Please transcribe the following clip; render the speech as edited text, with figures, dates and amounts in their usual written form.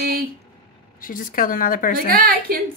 She just killed another person. Like, I can